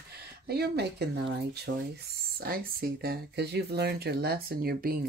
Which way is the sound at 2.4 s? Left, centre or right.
Right.